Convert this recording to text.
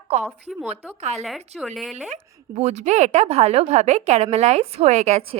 Coffee মতো colour চলে এলে বুঝবে এটা ভালোভাবে ক্যারামেলাইজ হয়ে গেছে।